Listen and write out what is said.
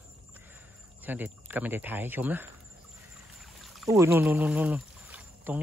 ช่างเด็ดก็ไม่ได้ถ่ายให้ชมนะ อุ้ยนู่นนู่นนู่นนู่นตรง